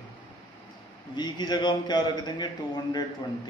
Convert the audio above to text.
V की जगह हम क्या रख देंगे 220।